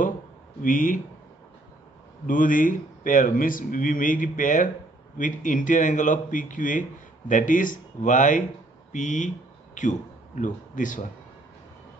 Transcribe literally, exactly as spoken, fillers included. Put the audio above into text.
We do the pair, means we make the pair with interior angle of P Q A, that is Y P Q. Look, this one.